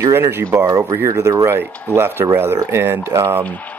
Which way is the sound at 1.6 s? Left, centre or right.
Right.